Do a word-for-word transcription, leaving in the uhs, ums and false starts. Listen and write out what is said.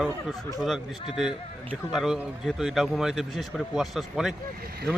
একটু সজাগ দৃষ্টিতে দেখুক। আরও যেহেতু এই ডাউকিমারিতে বিশেষ করে কুয়াশ চাষ অনেক জমি।